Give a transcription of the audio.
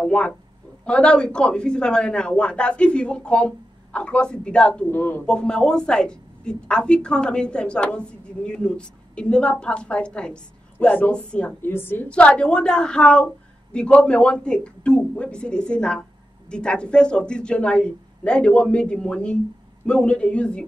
One. Another week come, you fit see 500 naira one. That's if you even come across it be that o. But for my own side, I fit count how many times wey I don see the new notes. E never pass five times wey I don see am. You see? So I dey wonder how the government wan take do wey be say they say na the 31st of this January na im dey wan make the money, make we no dey use the.